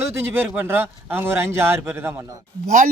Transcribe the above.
75 பேருக்கு பண்ணுறோம், அவங்க ஒரு 5-6 பேருக்கு தான் பண்ணுவாங்க.